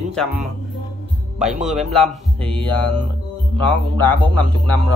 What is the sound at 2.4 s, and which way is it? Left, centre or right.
Music, right.